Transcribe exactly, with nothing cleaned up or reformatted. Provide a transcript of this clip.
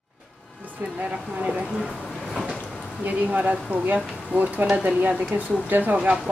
बिस्मिल्लाहिर्रहमानिर्रहीम। ये जी हमारा हो गया गोश्त वाला दलिया। देखें सूप जैसा हो गया आपको।